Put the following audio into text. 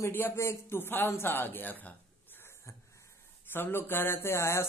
Media पे एक तूफान सा आ गया था। सब लोग कह रहे थे आया।